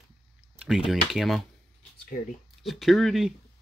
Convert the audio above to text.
Are you doing your camo? Security. Security.